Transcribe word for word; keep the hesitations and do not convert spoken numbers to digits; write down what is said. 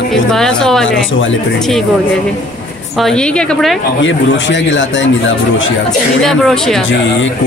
बारह सौ वाले। बारह सौ वाले प्रिंट। ठीक हो गया जी। और ये क्या कपड़ा है? ये ब्रोशिया कहलाता है, निदा ब्रोशिया। अच्छा, निदा ब्रोशिया। जी, ये।